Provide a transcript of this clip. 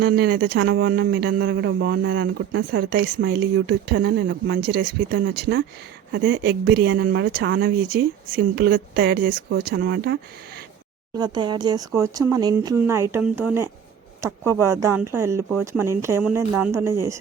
నేనైతే చాలా బాగున్నా, మీరందరూ కూడా బాగున్నారు అనుకుంటున్నా. Saritha Ismail YouTube channel. నేను ఒక మంచి రెసిపీతో వచ్చిన, అదే ఎగ్ బిర్యానీ అనమాట. చాలా ఈజీ, సింపుల్గా తయారు చేసుకోవచ్చు అనమాట. తయారు చేసుకోవచ్చు. మన ఇంట్లో ఉన్న ఐటెంతోనే తక్కువ దాంట్లో వెళ్ళిపోవచ్చు. మన ఇంట్లో ఏమున్నాయి దాంతోనే చేసి.